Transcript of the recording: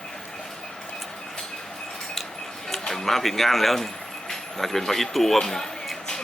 เป็นมาผิดงานแล้วนี่ น่าจะเป็นผักอีตูครับนี่